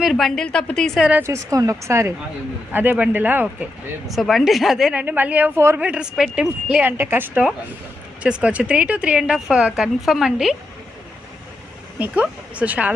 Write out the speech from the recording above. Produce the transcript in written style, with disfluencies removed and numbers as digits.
మీరు బండిల్ తప్పు తీసారా చూసుకోండి ఒకసారి. అదే బండిలా? Okay. So bundle అదేనండి. మళ్ళీ ఏమో 4 మీటర్స్ పెట్టి మళ్ళీ అంటే కష్టం. చూసుకోవచ్చు. 3 to 3.5 confirm అండి మీకు. సో చాలా.